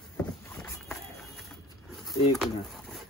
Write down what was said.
एक मिनट।